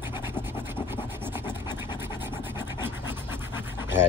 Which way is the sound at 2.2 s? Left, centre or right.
Centre.